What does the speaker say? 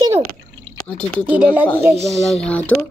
Tu. Ha, tu, Dia dah lari, guys. Dia dah lari. Ha, tu.